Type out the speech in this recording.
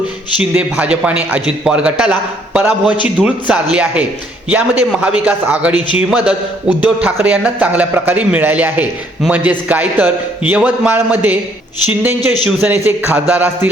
शिंदे भाजपाने अजित पवार गटाला पराभवाची धूळ चारली आहे. यामध्ये महाविकास आघाडीची मदत उद्धव ठाकरे यांना चांगल्या प्रकारे मिळाली आहे. म्हणजेच काय तर यवतमाळमध्ये शिंदेच्या शिवसेनेचे खासदार असतील.